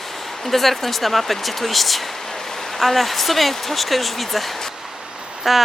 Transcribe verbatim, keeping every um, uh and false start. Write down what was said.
Idę zerknąć na mapę, gdzie tu iść. Ale w sumie troszkę już widzę.